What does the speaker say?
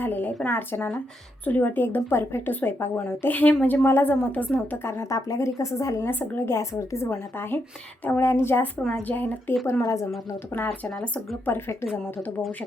झालेलं आहे. पण अर्चना ना चुलीवरती एकदम परफेक्ट स्वयंपाक बनवते. म्हणजे मला जमतच नव्हतं, कारण आता आपल्या घरी कसं झालं ना, सगळं गॅसवरतीच बनत आहे त्यामुळे आणि जास्त प्रमाणात जे आहे ना ते पण मला जमत नव्हतं, पण अर्चनाला सगळं परफेक्ट जमत होतं. बघू शकता.